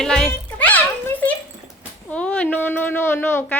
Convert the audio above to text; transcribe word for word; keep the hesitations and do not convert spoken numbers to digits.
อะไร แม่มีซิป โอ้ย no no no no.